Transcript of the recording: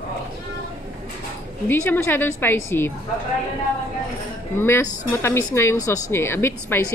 Hindi siya masyadong spicy. Mas matamis nga yung sauce niya eh. A bit spicy.